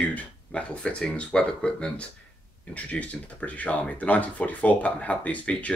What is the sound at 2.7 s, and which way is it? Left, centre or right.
Speech, left.